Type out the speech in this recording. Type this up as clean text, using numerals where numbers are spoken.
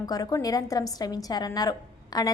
కొరకు నిరంతరం శ్రమించారన్నారు.